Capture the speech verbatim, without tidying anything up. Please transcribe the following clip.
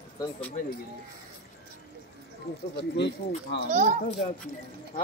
संकल्प नहीं गेली। हाँ।